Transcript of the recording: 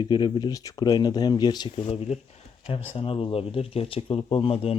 Görebiliriz. Çukur aynada hem gerçek olabilir hem sanal olabilir. Gerçek olup olmadığını